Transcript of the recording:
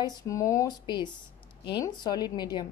More space in solid medium.